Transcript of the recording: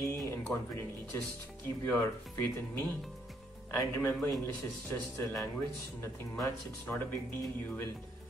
And confidently. Just keep your faith in me. And remember, English is just a language, nothing much. It's not a big deal. You will